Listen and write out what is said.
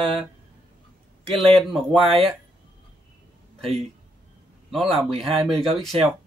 Cái lens mà wide á thì nó là 12 megapixel.